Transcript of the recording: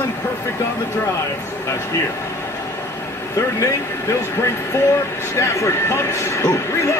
Perfect on the drive last year. 3rd and 8, Bills bring 4. Stafford pumps, reloads.